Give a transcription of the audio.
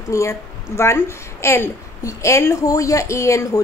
कितनी है? 1। L, L हो या AN हो।